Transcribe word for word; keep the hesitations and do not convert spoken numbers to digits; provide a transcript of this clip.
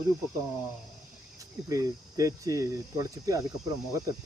முதுகு பக்கம் இப்படி தேய்ச்சி துடைச்சிட்டு அதுக்கப்புறம் முகத்தை.